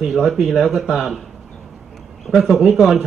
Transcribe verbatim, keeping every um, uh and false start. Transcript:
สี่ร้อย ปีแล้วก็ตาม พระสงฆ์นิกร